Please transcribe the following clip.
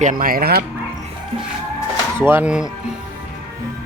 ปลี่ยนใหม่นะครับ ส่วน